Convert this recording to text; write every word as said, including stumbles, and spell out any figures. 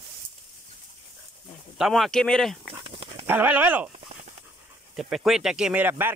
Estamos aquí, mire. Velo, velo, velo. Este pescuite aquí, mire, ver.